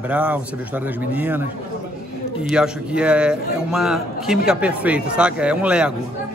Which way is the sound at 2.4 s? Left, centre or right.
Centre.